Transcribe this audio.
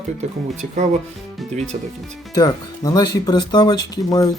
Кому цікаво, дивіться до кінця. Так, на нашій приставочці мають.